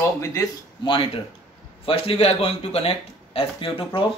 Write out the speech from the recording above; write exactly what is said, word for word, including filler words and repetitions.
Probe with this monitor. Firstly, we are going to connect S P O two probe.